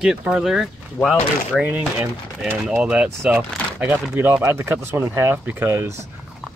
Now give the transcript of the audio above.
Get further while it was raining and all that stuff. I got the boot off. I had to cut this one in half because